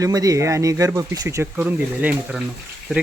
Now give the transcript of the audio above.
मध्ये आहे आणि गर्भपिशवी चेक करून दिलेले आहे मित्रांनो. तर.